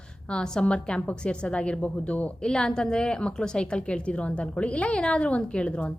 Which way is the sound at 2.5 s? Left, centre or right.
Centre.